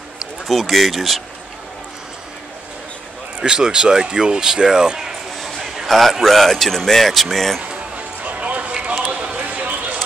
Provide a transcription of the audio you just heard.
Full gauges. This looks like the old style hot rod to the max, man.